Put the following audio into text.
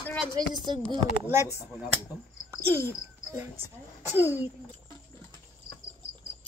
The red rice is so good. Let's eat. Let's eat.